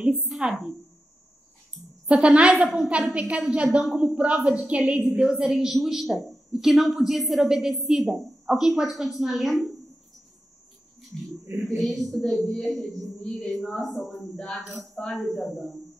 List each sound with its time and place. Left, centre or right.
0.1 s a sound: centre
0.5 s a woman's voice: centre
2.2 s a woman's voice: centre
11.4 s speech: right
11.8 s a woman's voice: centre
14.3 s speech: centre
15.2 s a woman's voice: centre